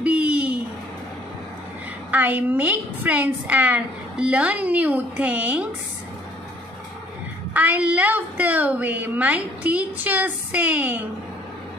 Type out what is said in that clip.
B. I make friends and learn new things. I love the way my teachers sing.